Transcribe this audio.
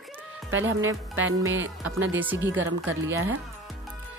पहले हमने पैन में अपना देसी घी गरम कर लिया है।